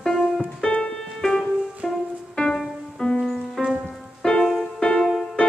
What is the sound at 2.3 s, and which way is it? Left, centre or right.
Music, centre.